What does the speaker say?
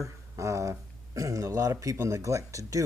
A lot of people neglect to do.